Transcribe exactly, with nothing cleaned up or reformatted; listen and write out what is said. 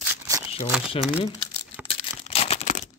Sehol semmi.